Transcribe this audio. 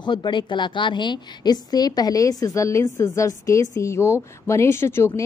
बहुत बड़े कलाकार हैं। इससे पहले सिजलिन सिजर्स के सीईओ मनीष चौक ने।